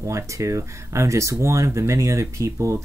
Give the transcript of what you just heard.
Want to. I'm just one of the many other people.